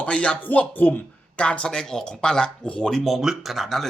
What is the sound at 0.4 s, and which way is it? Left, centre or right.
Speech, left.